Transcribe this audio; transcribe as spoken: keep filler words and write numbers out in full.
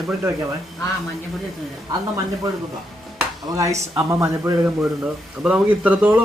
മഞ്ഞപ്പൊടി ഇട്ട് വെക്കാമേ. ആ, മഞ്ഞപ്പൊടി എടുത്തില്ല. അന്ന് മഞ്ഞപ്പൊടി എടുക്കുക. അപ്പൊ ഗൈസ്, അമ്മ മഞ്ഞപ്പൊടി എടുക്കാൻ പോയിട്ടുണ്ട്. അപ്പൊ നമുക്ക് ഇത്രത്തോളം.